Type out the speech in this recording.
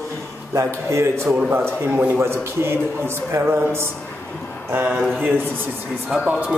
Like here it's all about him when he was a kid, his parents, and here this is his apartment.